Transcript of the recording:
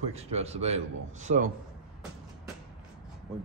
Quick struts available. So we